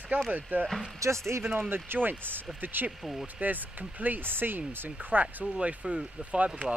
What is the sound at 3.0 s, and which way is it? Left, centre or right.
Speech, centre.